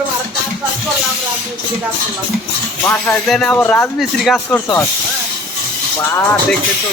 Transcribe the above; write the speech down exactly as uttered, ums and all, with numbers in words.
বাসায় জেনে আবার রাজমিস্ত্রি কাজ করছ? বা দেখতে তো।